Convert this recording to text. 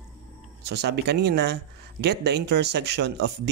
So sabi kanina, get the intersection of